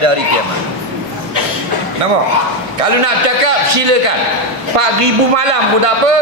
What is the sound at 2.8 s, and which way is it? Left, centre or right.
A man's voice, right.